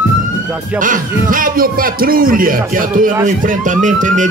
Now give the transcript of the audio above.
Daqui a pouquinho. A Rádio Patrulha, que atua no enfrentamento.